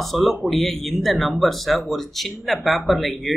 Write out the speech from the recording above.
சொல்லக்கூடிய இந்த நம்பர்ஸை ஒரு சின்ன பேப்பரில்.